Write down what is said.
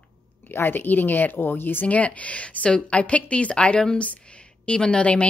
either eating it or using it. So I picked these items, even though they may